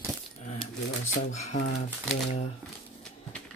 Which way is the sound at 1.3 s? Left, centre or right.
Left.